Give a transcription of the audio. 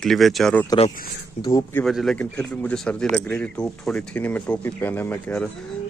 निकली हुई चारों तरफ धूप की वजह, लेकिन फिर भी मुझे सर्दी लग रही थी। धूप थोड़ी थी नहीं, मैं टोपी पहने, मैं कह रहा।